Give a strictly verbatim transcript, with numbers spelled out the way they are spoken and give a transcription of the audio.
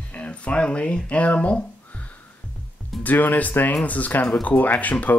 And finally, Animal doing his thing. This is kind of a cool action pose.